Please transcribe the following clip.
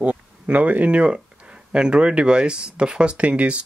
Now in your Android device, the first thing is